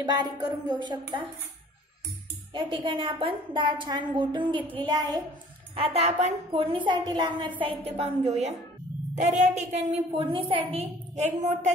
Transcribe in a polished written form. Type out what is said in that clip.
बारीक करून घेऊ शकता. या ठिकाणी आपण डाळ छान गोटून घेतलेली आहे. आता आपण फोडणीसाठी लागणार साहित्य पाहून घेऊया. तर या ठिकाणी मी फोडणीसाठी एक मोठा